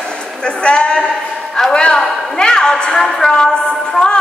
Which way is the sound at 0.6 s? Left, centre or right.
Left.